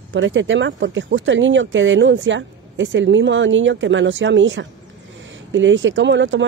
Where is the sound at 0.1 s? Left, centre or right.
Right.